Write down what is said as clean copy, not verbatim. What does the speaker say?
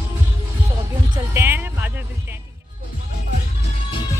तो अभी हम चलते हैं, बाद में मिलते हैं, ठीक है।